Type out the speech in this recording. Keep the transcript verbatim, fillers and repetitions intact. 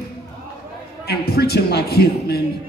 and preaching like him. And